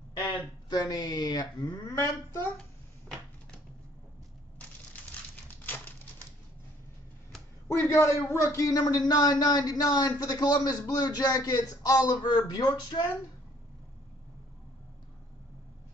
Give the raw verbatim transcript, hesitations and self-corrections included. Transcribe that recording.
Anthony Mantha. We've got a rookie number to nine ninety-nine for the Columbus Blue Jackets, Oliver Bjorkstrand.